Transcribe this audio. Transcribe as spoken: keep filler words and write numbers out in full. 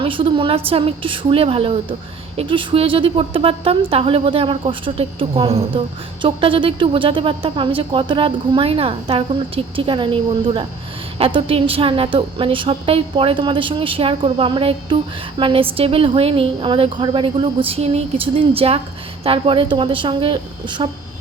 আমি শুধু মনে হচ্ছে আমি একটু শুলে ভালো হতো, একটু শুয়ে যদি পড়তে পারতাম তাহলে বোধহয় আমার কষ্টটা একটু কম হতো। চোখটা যদি একটু বোঝাতে পারতাম। আমি যে কত রাত ঘুমাই না তার কোনো ঠিক ঠিকানা নেই বন্ধুরা। এত টেনশান, এত মানে সবটাই পরে তোমাদের সঙ্গে শেয়ার করব। আমরা একটু মানে স্টেবল হয়ে নিই, আমাদের ঘর বাড়িগুলো গুছিয়ে নিই, কিছুদিন যাক, তারপরে তোমাদের সঙ্গে সব।